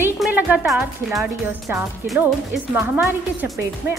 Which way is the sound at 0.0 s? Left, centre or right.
Centre.